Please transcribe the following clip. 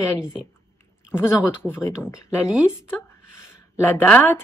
Réalisées. Vous en retrouverez donc la liste, la date.